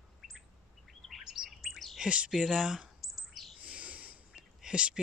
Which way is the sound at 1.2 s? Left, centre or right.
Centre.